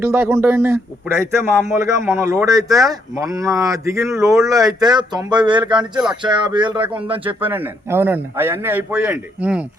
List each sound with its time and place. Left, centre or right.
0.0 s speech: centre
7.1 s speech: centre